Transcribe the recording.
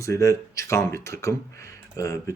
Ile çıkan bir takım. Bir